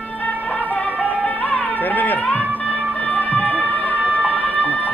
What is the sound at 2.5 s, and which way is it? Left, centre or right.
Music, left.